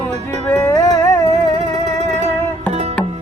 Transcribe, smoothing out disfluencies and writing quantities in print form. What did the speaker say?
বুঝবে।